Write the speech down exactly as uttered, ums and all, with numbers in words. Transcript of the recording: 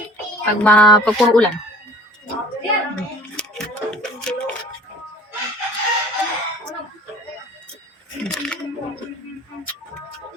Pag, ma, pag puro ulan.